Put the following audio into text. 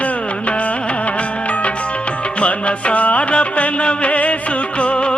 మనసార పెనవేసుకో.